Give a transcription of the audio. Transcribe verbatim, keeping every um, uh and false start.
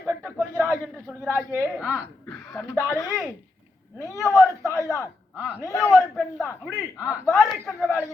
பெற்றுக் கொள்கிறாய் என்று சொல்கிறாயே சண்டாளி, நீயும் ஒரு தாய்தான், நீயும் ஒரு பெண் தான். அவ்வாறு இருக்கின்ற வேளையில்.